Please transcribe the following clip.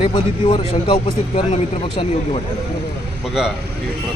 पद्धतीवर शंका उपस्थित करणं मित्रपक्षांनी योग्य वाटतं? बघा की.